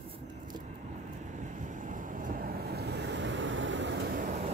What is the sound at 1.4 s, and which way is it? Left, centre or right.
Waves, right.